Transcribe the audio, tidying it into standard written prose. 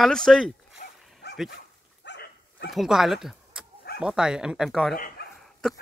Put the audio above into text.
Lít xi. Phun có 2 lít. Bó tay em coi đó. Tức.